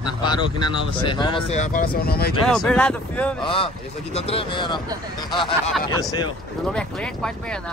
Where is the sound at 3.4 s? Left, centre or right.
Centre.